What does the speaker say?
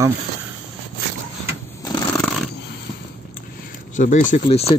So basically sit